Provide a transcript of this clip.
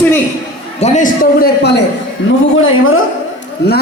గణేష్తో కూడా చెప్పాలి, నువ్వు కూడా ఎవరు?